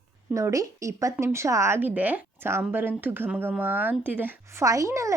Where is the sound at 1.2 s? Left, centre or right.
Right.